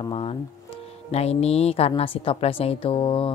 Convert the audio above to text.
Nah ini karena si toplesnya itu